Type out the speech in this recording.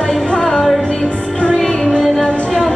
Heart is screaming out your